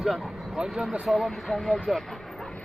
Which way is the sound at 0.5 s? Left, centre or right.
Centre.